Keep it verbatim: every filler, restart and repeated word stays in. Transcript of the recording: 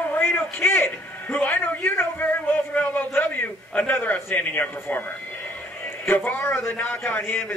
Laredo Kid, who I know you know very well from L L W, another outstanding young performer. Guevara, the knock on him is